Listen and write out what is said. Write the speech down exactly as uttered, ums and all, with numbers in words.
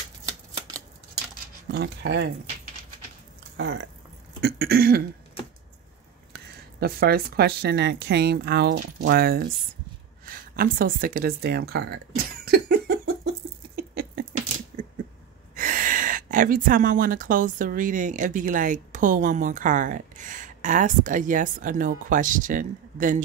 Okay. All right. The first question that came out was, I'm so sick of this damn card. Every time I want to close the reading, it'd be like, pull one more card. Ask a yes or no question, then